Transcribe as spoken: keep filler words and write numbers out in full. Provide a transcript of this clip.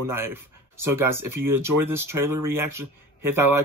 Knife. So guys, if you enjoyed this trailer reaction, hit that like.